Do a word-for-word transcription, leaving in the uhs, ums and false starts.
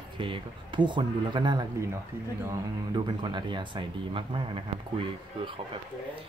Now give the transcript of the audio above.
โอเคก็ผู้คนดูแล้วก็น่ารักดีเนาะที่นี่เนาะอืมดูเป็นคนอัธยาศัยดีมากๆนะครับ คุยคือเขาแบบ